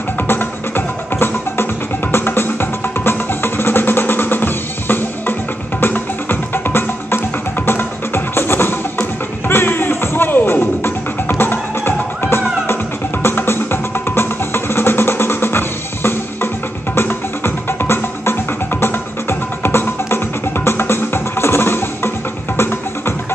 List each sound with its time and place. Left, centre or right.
0.3 s music: left